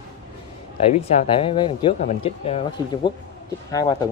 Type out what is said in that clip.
Tại biết sao, tại mấy lần trước là mình chích vaccine Trung Quốc, chích 2-3 tuần.